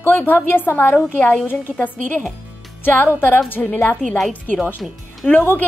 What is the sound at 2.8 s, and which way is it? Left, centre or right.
Speech, left.